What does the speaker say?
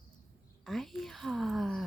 Aiha.